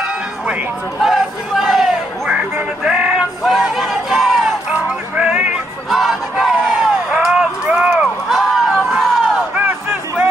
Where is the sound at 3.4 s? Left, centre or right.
Centre.